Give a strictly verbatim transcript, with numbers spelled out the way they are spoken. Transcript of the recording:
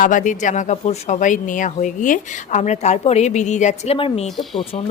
বাবাদের জামা কাপড় সবাই নেওয়া হয়ে গিয়ে আমরা তারপরে বেরিয়ে যাচ্ছিলাম। আর মেয়ে তো প্রচণ্ড।